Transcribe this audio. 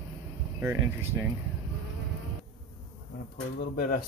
Very interesting. I'm gonna put a little bit of